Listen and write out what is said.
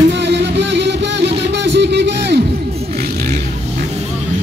Yellow flag, yellow flag, Ito ba si Kikay?